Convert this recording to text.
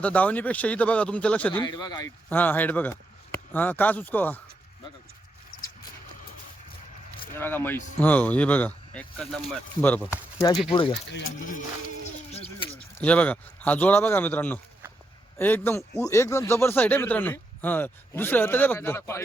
आता दावणीपेक्षा इथं बघा, तुमच्या लक्षात येईल. हाईट बघा, हाईट. हा, हाईट बघा. हा, का सुचको हा? बघा, हे बघा म्हैस. हो, हे बघा. एकच नंबर. बरोबर, हे अशी पुढे घ्या. हे बघा, हा जोडा बघा मित्रांनो, एकदम जबरदस्त हाईट आहे मित्रांनो. हा, दुसऱ्या हातात आहे फक्त.